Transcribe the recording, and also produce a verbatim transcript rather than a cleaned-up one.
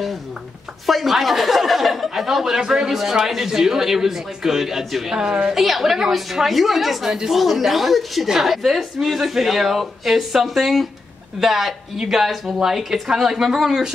Fight me, I, I thought whatever it was trying to do, it was good at doing. Uh, yeah, whatever it was trying to do. You are just full of knowledge today. This music video is something that you guys will like. It's kind of like, remember when we were